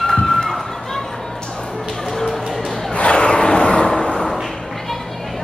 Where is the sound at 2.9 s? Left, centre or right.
Left.